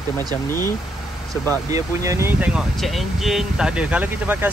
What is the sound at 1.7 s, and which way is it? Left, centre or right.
Speech, centre.